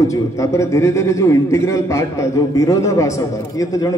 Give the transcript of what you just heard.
ତାପରେ ଧୀରେ ଧୀରେ ଯୋଉ ଇଣ୍ଟିଗ୍ରାଲ ପାର୍ଟଟା, ଯୋଉ ବିରୋଧାଭାସଟା, କିଏ ତ ଜଣେ।